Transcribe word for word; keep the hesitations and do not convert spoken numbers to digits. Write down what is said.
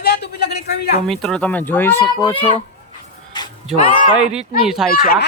તો મિત્રો, તમે જોઈ શકો છો, જો કઈ રીતની થાય છે.